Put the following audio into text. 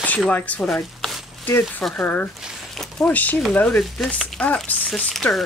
She likes what I did for her. Boy, she loaded this up, sister.